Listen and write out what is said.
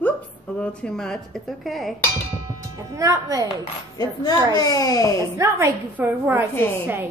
Whoops, a little too much. It's okay. It's nutmeg. It's nutmeg. It's nutmeg for Christ's sake.